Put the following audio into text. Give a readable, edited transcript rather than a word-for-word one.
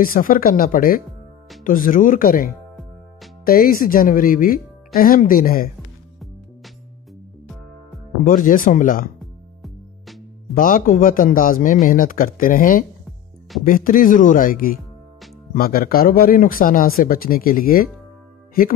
सफ़र करना पड़े तो ज़रूर करें। 23 जनवरी भी अहम दिन है। बुर्ज सुम्बला। बाकुव्वत अंदाज में मेहनत करते रहें, बेहतरी ज़रूर आएगी, मगर कारोबारी नुकसानात से बचने के लिए।